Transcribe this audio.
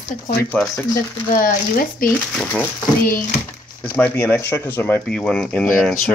Three plastics. The USB. This might be an extra because there might be one in there inserted.